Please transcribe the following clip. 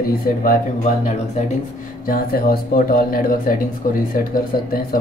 Reset WiFi mobile network settings, जहां से hotspot all network settings को रीसेट कर सकते हैं।